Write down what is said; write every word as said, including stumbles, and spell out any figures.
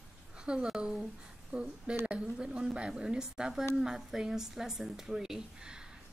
Hello, đây là hướng dẫn ôn bài của Unit seven, My Things Lesson three.